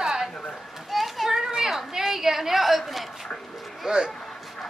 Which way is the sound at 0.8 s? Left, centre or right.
Centre.